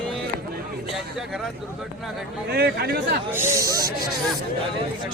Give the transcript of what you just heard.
ज्यांच्या घरात दुर्घटना घडली.